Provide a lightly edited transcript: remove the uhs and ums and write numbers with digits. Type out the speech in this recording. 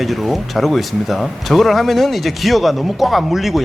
사이즈로 자르고 있습니다. 저거를 하면은 이제 기어가 너무 꽉 안 물리고.